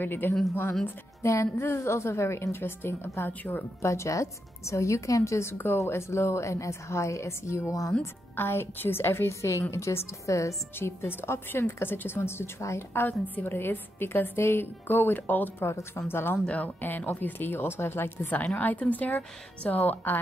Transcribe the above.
Really didn't want. Then this is also very interesting about your budget. So you can just go as low and as high as you want. I choose everything just the first cheapest option because I just wanted to try it out and see what it is, because they go with all the products from Zalando, and obviously you also have like designer items there. So I